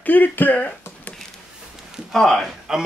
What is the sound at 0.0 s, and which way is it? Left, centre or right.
Speech, left.